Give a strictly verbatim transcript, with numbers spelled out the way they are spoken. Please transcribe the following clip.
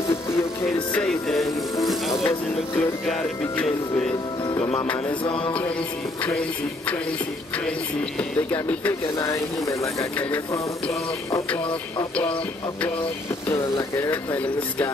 It'd be okay to say then I wasn't a good guy to begin with, but my mind is all crazy, crazy, crazy, crazy. They got me thinking I ain't human, like I came from above, above, above, above. Feeling like an airplane in the sky.